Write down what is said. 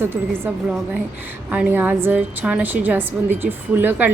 चतुर्थीचा blog आहे आणि आज छान अशी जास्वंदीची फुलं काढली.